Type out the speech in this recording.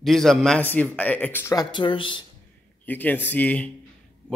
These are massive extractors. You can see.